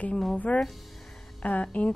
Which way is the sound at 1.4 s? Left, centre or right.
Left.